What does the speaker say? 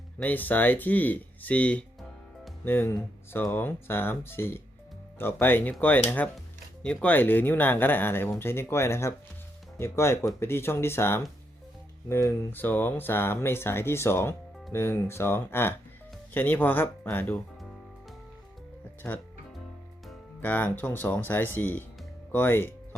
ในสายที่ 4 1 2 3 4 ต่อไปนิ้วก้อยนะครับ นิ้วก้อยหรือนิ้วนางก็ได้อะไรผมใช้นิ้วก้อยนะครับ นิ้วก้อยกดไปที่ช่องที่ 3 1 2 3 ในสายที่ 2 1 2อ่ะแค่นี้พอครับดู ชัดๆกลางช่อง 2 สาย 4 ก้อย